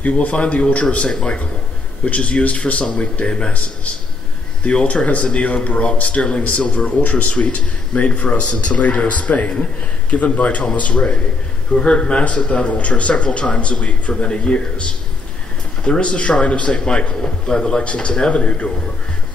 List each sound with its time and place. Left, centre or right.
0.3 s speech: left
1.0 s a man's voice: left
2.0 s speech: left
3.3 s a man's voice: left
3.5 s speech: left
4.9 s a man's voice: left
7.0 s speech: left
7.3 s speech: left
11.7 s a man's voice: left